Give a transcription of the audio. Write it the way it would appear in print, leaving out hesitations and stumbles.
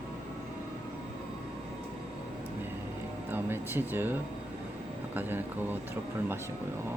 네, 그 다음에 치즈, 아까 전에 그거 트러플 맛이고요.